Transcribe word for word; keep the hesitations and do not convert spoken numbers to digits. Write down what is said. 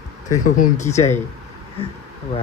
તો એ ઊંઘી જાય. હવે.